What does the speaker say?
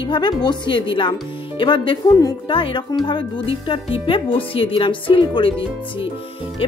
এইভাবে বসিয়ে দিলাম। এবার দেখুন মুখটা এরকমভাবে দুদিকটা টিপে বসিয়ে দিলাম, সিল করে দিচ্ছি।